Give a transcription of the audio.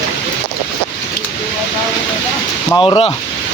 Maura.